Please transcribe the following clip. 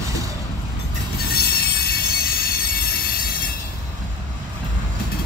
(no speech)